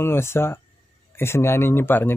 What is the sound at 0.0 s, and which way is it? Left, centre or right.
Speech, left.